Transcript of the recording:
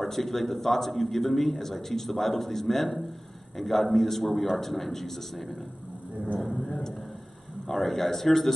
Articulate the thoughts that you've given me as I teach the Bible to these men. And God, meet us where we are tonight in Jesus' name, amen. Amen. All right, guys, here's the